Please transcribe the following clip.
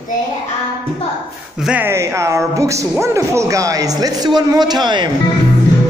They are books. They are books. Wonderful, guys. Let's do one more time.